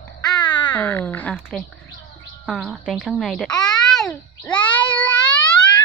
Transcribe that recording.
เออ อ่ะเป็นข้างในด้วย เอ้ยเลยแล้ว